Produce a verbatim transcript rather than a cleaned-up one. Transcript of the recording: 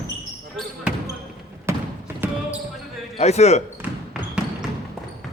나이스.